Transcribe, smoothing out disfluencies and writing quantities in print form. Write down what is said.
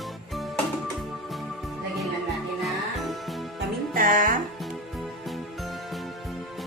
Lagyan lang natin ng paminta.